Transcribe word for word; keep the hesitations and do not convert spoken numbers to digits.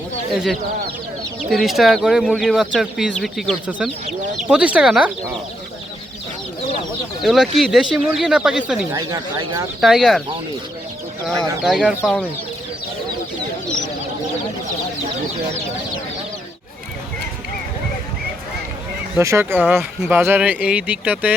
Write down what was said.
এই যে তিরিশ টাকা করে মুরগির বাচ্চার পিস বিক্রি করতেছেন, পঁচিশ টাকা না? এগুলো কি দেশি মুরগি না পাকিস্তানি? Tiger, tiger. Tiger, হ্যাঁ, টাইগার ফার্মিং। দর্শক, আহ, বাজারে এই দিকটাতে।